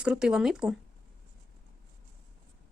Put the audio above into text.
Скрутила нитку.